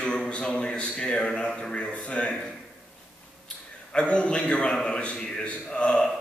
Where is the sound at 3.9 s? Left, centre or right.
Left.